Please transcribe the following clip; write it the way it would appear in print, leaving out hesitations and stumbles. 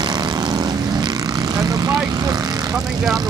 And the bikes just keep coming down the